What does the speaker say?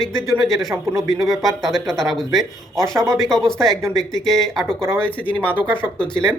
জন্য যেটা সম্পূর্ণ ভিন্ন ব্যাপার, তাদেরটা তারা বুঝবে। অস্বাভাবিক অবস্থায় একজন ব্যক্তিকে আটক করা হয়েছে যিনি মাদকাসক্ত ছিলেন।